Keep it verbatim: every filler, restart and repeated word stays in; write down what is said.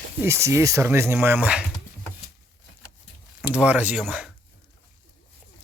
І з цієї сторони знімаємо два роз'єми.